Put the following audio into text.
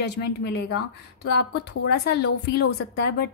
Judgement मिलेगा, तो आपको थोड़ा सा लो फील हो सकता है, बट।